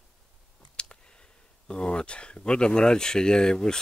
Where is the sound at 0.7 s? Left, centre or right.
Centre.